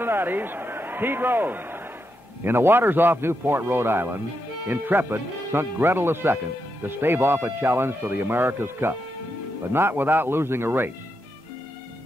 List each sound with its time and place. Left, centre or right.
0.0 s a man's voice: right